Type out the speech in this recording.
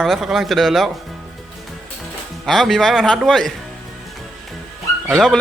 แล้วเขากำลังจะเดินแล้ว อ้าวมีไม้บรรทัดด้วย ไปแล้วไป